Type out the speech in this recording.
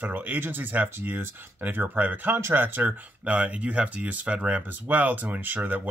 Federal agencies have to use, and if you're a private contractor, you have to use FedRAMP as well to ensure that